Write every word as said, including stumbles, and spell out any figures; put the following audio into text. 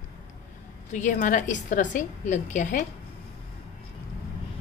तो ये हमारा इस तरह से लग गया है।